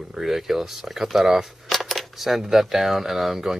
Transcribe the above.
Ridiculous. So I cut that off, sanded that down, and I'm going